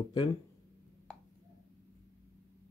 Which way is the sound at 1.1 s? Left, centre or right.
Centre.